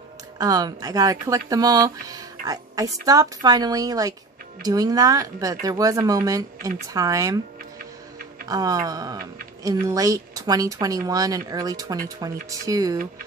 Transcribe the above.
I gotta collect them all. I stopped finally like doing that, but there was a moment in time in late 2021 and early 2022.